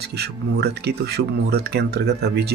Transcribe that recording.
की शुभ मुहूर्त की, तो शुभ मुहूर्त के अंतर्गत अभिजीत।